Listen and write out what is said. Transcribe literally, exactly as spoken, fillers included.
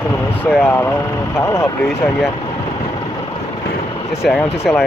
Xe nó khá là hợp lý cho anh em. Chia sẻ anh em chiếc xe này.